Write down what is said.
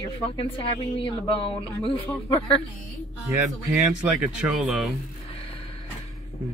You're fucking stabbing me in the bone. Move over. He had pants like a cholo.